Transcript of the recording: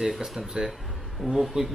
Custom से, वो कोई।